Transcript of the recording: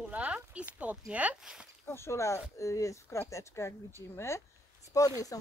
Koszula i spodnie. Koszula jest w krateczkę, jak widzimy. Spodnie są.